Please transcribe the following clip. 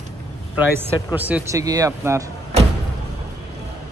Price set করছি হচ্ছে গিয়ে আপনার।